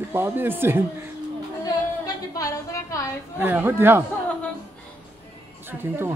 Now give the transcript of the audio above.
Kipa behseh. Huti ham. Shooting to.